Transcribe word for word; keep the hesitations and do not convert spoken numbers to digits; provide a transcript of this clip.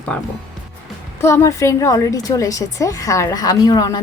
পারবো। তো আমার ফ্রেন্ডরা অলরেডি চলে এসেছে আর আমিও রওনা।